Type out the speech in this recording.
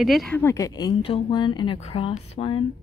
I did have like an angel one and a cross one.